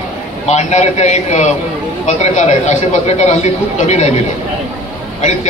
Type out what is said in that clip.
मांडणारे त्या एक पत्रकार आहेत. असे पत्रकार हल्ली खूप कमी राहिलेले आहेत आणि.